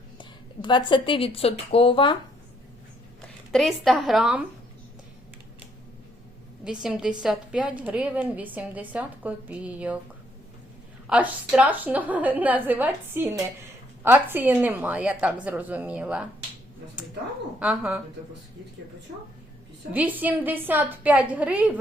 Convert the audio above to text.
20%, 300 грам, 85 гривень 80 копійок. Аж страшно називати ціни. Акції немає, я так зрозуміла. На сметану? Ага. Это по скидке почем? 50? 85 гривень.